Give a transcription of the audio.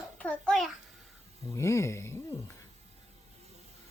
볼 거야. 왜?